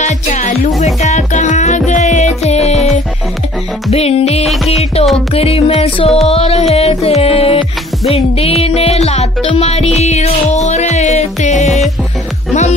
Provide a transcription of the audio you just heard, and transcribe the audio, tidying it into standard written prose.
चालू बेटा कहाँ गए थे? भिंडी की टोकरी में सो रहे थे, भिंडी ने लात मारी रो रहे थे।